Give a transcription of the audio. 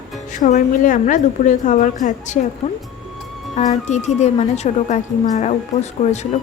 সবাই মিলে আমরা দুপুরে খাবার খাচ্ছি এখন। আর তিথিদের মানে ছোটো কাকিমারা উপোস করেছিল।